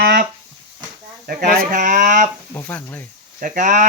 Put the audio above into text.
บ สกายครับ บ่ฟังเลย สกา